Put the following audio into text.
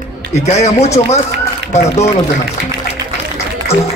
Y que haya mucho más para todos los demás.